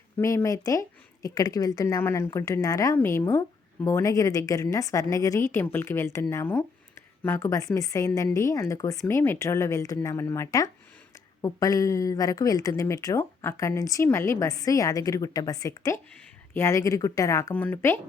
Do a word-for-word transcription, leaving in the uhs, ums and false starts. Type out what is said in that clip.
మేమైతే ఎక్కడికి వెళ్తున్నామని అనుకుంటున్నారా? మేము భువనగిరి దగ్గరున్న స్వర్ణగిరి టెంపుల్కి వెళ్తున్నాము. మాకు బస్ మిస్ అయిందండి, అందుకోసమే మెట్రోలో వెళ్తున్నామన్నమాట. ఉప్పల్ వరకు వెళ్తుంది మెట్రో. అక్కడ నుంచి మళ్ళీ బస్సు యాదగిరిగుట్ట బస్సు ఎక్కితే యాదగిరిగుట్ట రాకమునుపే.